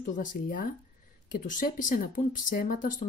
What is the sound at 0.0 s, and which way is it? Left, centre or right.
Speech, left.